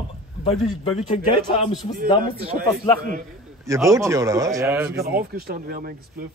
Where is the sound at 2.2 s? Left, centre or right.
Right.